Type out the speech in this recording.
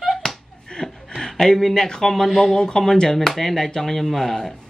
ហើយមានអ្នក comment បងប្អូន comment ច្រើនមែនតើដែលចង់ខ្ញុំ។